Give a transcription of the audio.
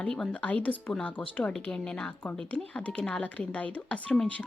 ಅಲ್ಲಿ ಒಂದು 5 ಸ್ಪೂನ್ ಆಗುವಷ್ಟು ಅಡುಗೆ ಎಣ್ಣೆನ ಹಾಕ್ಕೊಂಡಿದ್ದೀನಿ. ಅದಕ್ಕೆ 4ರಿಂದ 5 ಹಸಿರು ಮೆಣಸಿನ್ಕಾಯಿ.